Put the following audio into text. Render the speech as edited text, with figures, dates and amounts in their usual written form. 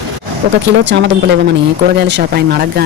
1 kilo చామదుంపలు ఇవ్వమని కూరగాయల shop ఆయన అడగగా.